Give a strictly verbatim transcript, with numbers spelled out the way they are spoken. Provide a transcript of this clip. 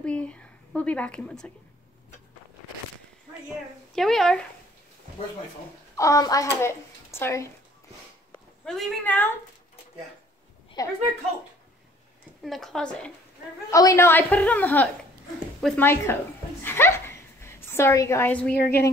We will be back in one second. Not yet. Yeah, we are. Where's my phone? Um, I have it. Sorry. We're leaving now? Yeah. Yeah. Where's my coat? In the closet. Oh wait, no, I put it on the hook with my coat. Sorry guys, we are getting